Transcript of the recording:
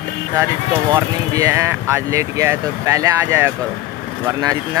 Sir इसको warning दिए हैं, आज लेट गया है तो पहले आ जाया करो, वरना जितना।